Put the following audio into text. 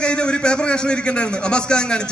കയ്യിൽ ഒരു പേപ്പർ കഷ്ണം ഇരിക്കണ്ടായിരുന്നു. അബാസ് ഖാൻ കാണിച്ചു.